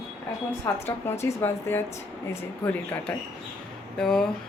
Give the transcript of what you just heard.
এখন 7:25 বাজতে যাচ্ছে, এই যে ঘড়ির কাঁটায়। তো।